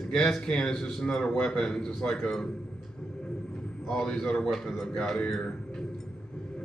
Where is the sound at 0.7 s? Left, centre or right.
Centre.